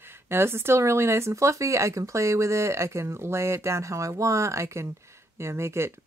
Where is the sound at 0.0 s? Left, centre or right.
Right.